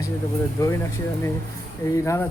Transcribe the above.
છે તો બધા ધોઈ નાખશે અને એ નાના.